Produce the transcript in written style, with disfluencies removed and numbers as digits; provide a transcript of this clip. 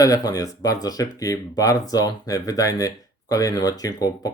Telefon jest bardzo szybki, bardzo wydajny. W kolejnym odcinku.